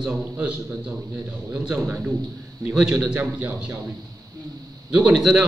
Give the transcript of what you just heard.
钟、20分钟以内的，我用这种来录，你会觉得这样比较有效率。如果你真的要